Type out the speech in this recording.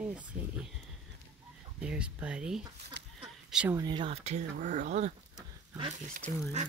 Let me see. There's Buddy showing it off to the world. What he's doing.